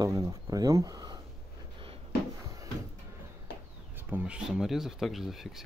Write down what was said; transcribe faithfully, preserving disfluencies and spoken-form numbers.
Вставлено в проем. С помощью саморезов также зафиксировано.